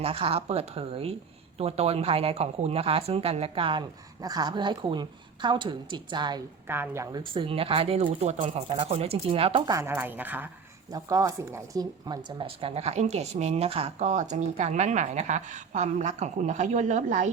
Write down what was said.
นะคะเปิดเผยตัวตนภายในของคุณนะคะ ซึ่งกันและกันนะคะ เพื่อให้คุณเข้าถึงจิตใจการอย่างลึกซึ้งนะคะ ได้รู้ตัวตนของแต่ละคนว่าจริง ๆ แล้วต้องการอะไรนะคะแล้วก็สิ่งไหนที่มันจะ match กันนะคะ engagement นะคะก็จะมีการมั่นหมายนะคะ ความรักของคุณนะคะ your love life.